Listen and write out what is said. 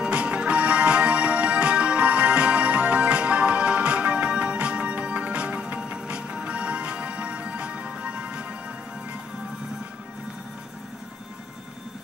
(no speech)